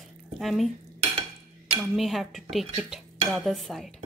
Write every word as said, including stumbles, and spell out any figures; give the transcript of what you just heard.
Amy, Mummy have to take it the other side.